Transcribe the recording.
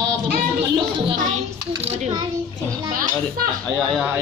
Berpeluh orang ni. Ada. Ayah, ayah.